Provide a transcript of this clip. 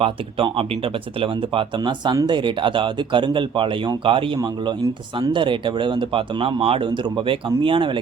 பார்த்துக்கிட்டோம் அப்படின்ற பட்சத்தில் வந்து பார்த்தோம்னா சந்தை ரேட், அதாவது கருங்கல்பாளையம், காரியமங்கலம் இந்த சந்தை ரேட்டை விட வந்து பார்த்தோம்னா மாடு வந்து ரொம்பவே கம்மியான விலை.